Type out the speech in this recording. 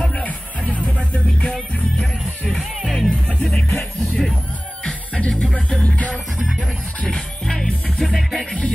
Hold up, I just put my stereo to some gangsta shit. Hey, I to that gangsta shit. I just put my stereo to some gangsta shit. Hey, to that gangsta shit.